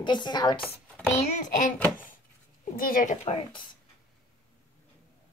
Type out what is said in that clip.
This is how it spins, and these are the parts.